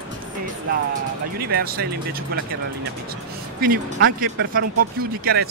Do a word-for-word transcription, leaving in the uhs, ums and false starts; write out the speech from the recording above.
E la, la Universal invece quella che era la linea Pixel. Quindi anche per fare un po' più di chiarezza.